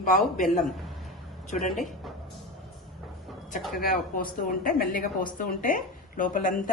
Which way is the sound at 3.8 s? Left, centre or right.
Left.